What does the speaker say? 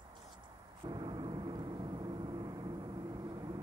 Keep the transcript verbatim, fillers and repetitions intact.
(no speech)